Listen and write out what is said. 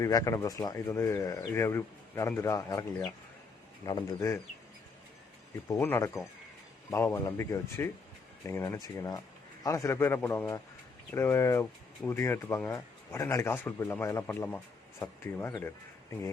வியாக்கரணம் பேசலாம். இது வந்து இது எப்படி நடந்துதா நடக்கலையா? நடந்தது, இப்போவும் நடக்கும். பாபா மேல நம்பிக்கை வச்சு நீங்கள் நினச்சிங்கன்னா. ஆனால் சில பேர் என்ன பண்ணுவாங்க, இதை உறுதியும் எடுத்துப்பாங்க, உடனே நாளைக்கு ஹாஸ்பிட்டல் போயிடலாமா, எல்லாம் பண்ணலாமா? சத்தியமாக கிடையாது. நீங்கள்.